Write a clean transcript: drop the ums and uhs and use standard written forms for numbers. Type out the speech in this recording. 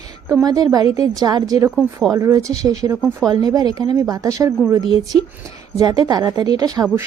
তোমাদের বাড়িতে যার যেরকম ফল রয়েছে সে সেরকম ফল নেবে। আর এখানে আমি বাতাসার গুঁড়ো দিয়েছি যাতে তাড়াতাড়ি এটা সাবুর।